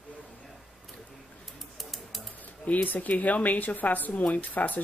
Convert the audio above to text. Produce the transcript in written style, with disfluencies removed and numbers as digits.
Isso aqui realmente eu faço muito, faço.